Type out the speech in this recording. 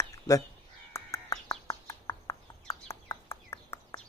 来。